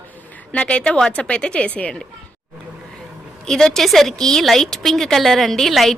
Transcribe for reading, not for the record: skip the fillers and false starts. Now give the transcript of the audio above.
నాకైతే వాట్సాప్ అయితే చేసేయండి. ఇది వచ్చేసరికి light pink colour అండి. లైట్.